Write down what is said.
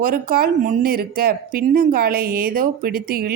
ஒரு கால் முன்னிருக்க பின்னங்காலை ஏதோ பிடித்து.